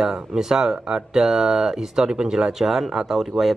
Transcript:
Misal ada histori penjelajahan atau riwayat.